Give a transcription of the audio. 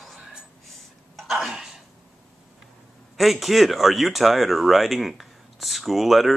Hey kid, are you tired of writing school letters?